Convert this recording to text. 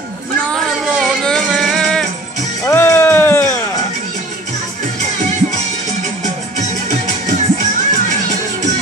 ना रो देवे।